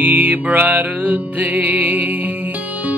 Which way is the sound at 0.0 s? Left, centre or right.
Right.